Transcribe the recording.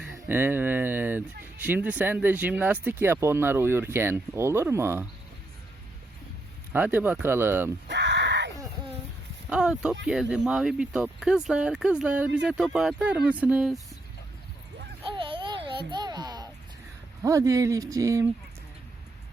Evet. Şimdi sen de jimnastik yap onlar uyurken. Olur mu? Hadi bakalım. Aa, top geldi. Mavi bir top. Kızlar, kızlar, bize topu atar mısınız? Evet. Hadi Elifciğim.